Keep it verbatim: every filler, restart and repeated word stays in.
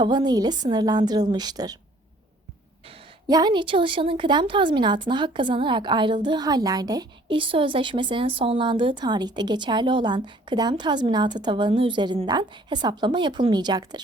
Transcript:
Tavanı ile sınırlandırılmıştır. Yani çalışanın kıdem tazminatına hak kazanarak ayrıldığı hallerde iş sözleşmesinin sonlandığı tarihte geçerli olan kıdem tazminatı tavanı üzerinden hesaplama yapılmayacaktır.